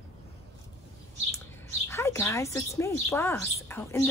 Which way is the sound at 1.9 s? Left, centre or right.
Centre.